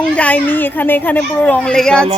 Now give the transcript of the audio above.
যায়নি, এখানে এখানে পুরো রং লেগে আছে।